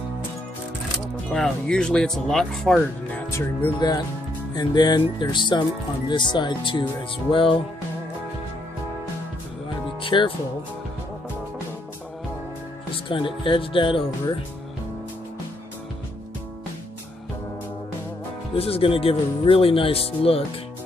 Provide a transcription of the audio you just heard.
Wow, usually it's a lot harder than that to remove that. And then there's some on this side too as well. You want to be careful. Just kind of edge that over. This is going to give a really nice look.